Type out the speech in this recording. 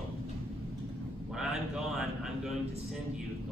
When I'm gone, I'm going to send you the